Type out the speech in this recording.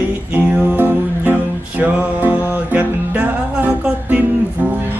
Yêu nhau cho gặt đã có tin vui.